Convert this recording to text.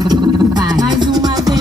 Mais uma vez.